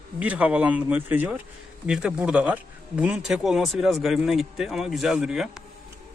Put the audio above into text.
Bir havalandırma üfleci var. Bir de burada var. Bunun tek olması biraz garibime gitti ama güzel duruyor.